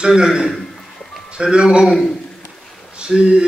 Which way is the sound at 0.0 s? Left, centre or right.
Right.